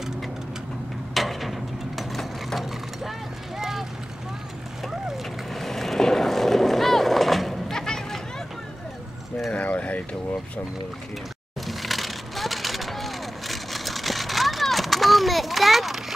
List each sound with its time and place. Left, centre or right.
1.1 s a sound: centre
3.5 s vehicle: centre
5.0 s boat: centre
7.7 s a sound: centre
9.5 s mechanisms: left
11.6 s vehicle: centre